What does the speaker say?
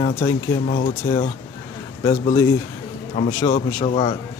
I'm taking care of my hotel. Best believe I'm gonna show up and show out.